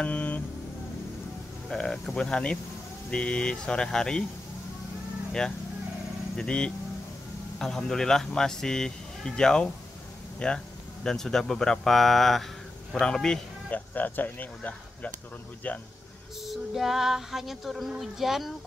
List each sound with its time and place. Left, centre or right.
0.0 s vehicle: centre
1.7 s speech: centre
6.3 s speech: centre
11.1 s child singing: centre
12.9 s speech: centre
13.9 s speech: left
16.4 s child singing: centre